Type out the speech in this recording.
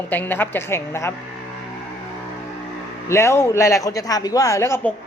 แตงนะครับ จะแข็งนะครับ แล้วหลาย ๆ คนจะถามอีกว่าแล้วกระปุก